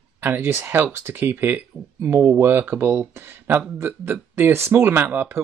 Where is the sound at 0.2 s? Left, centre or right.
Right.